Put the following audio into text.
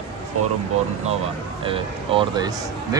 Forum Bornova. Evet, oradayız. Değil